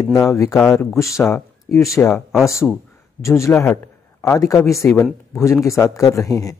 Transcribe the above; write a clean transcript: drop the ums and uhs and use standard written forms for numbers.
वेदना, विकार, गुस्सा, ईर्ष्या, आंसू, झुंझलाहट आदि का भी सेवन भोजन के साथ कर रहे हैं।